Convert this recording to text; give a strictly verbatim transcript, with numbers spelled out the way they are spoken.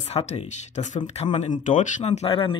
Hatte ich. Das kann man in Deutschland leider nicht.